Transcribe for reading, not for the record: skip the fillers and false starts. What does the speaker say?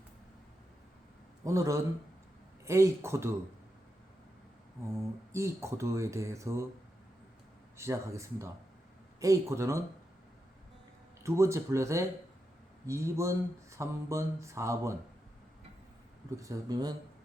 오늘은 A 코드, E 코드에 대해서 시작하겠습니다. A 코드는 두 번째 fret에 2번, 3번, 4번 이렇게 잡으면.